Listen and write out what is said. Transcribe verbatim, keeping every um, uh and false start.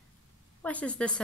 What is this?